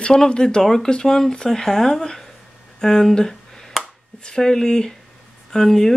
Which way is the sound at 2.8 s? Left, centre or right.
Centre.